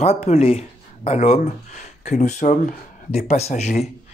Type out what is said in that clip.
Rappeler à l'homme que nous sommes des passagers.